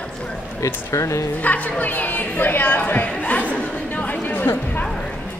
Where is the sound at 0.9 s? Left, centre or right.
Left.